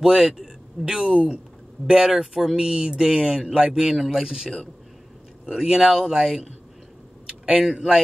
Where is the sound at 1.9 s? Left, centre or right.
Centre.